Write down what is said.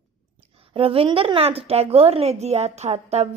रविंद्रनाथ टैगोर ने दिया था। तब।